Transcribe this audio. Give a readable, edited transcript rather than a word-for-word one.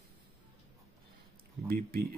BPA.